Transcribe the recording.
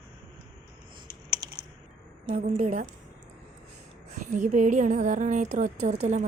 ഞാൻ ഗുണ്ടിടാം. എനിക്ക് പേടിയാണ്, അതാണ് ഞാൻ ഇത്ര ഒച്ചോർത്തെല്ലാം.